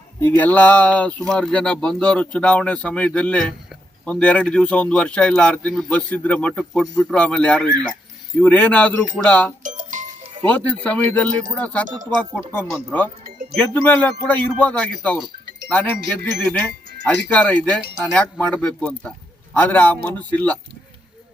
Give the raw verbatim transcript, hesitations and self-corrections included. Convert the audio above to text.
ಈಗೆಲ್ಲ ಸುಮಾರು ಜನ ಬಂದವರು ಚುನಾವಣೆ ಸಮಯದಲ್ಲಿ ಒಂದ್ ಎರಡು ದಿವಸ, ಒಂದು ವರ್ಷ ಇಲ್ಲ ಆರು ತಿಂಗಳು ಬಸ್ ಇದ್ರೆ ಮಠಕ್ಕೆ ಕೊಟ್ಬಿಟ್ರು, ಆಮೇಲೆ ಯಾರು ಇಲ್ಲ. ಇವ್ರೇನಾದ್ರೂ ಕೂಡ ಸೋತಿದ ಸಮಯದಲ್ಲಿ ಕೂಡ ಸತತವಾಗಿ ಕೊಟ್ಕೊಂಡ್ಬಂದ್ರು. ಗೆದ್ದ ಮೇಲೆ ಕೂಡ ಇರ್ಬೋದಾಗಿತ್ತು ಅವರು, ನಾನೇನು ಗೆದ್ದಿದ್ದೀನಿ, ಅಧಿಕಾರ ಇದೆ, ನಾನು ಯಾಕೆ ಮಾಡಬೇಕು ಅಂತ. ಆದ್ರೆ ಆ ಮನಸ್ಸಿಲ್ಲ.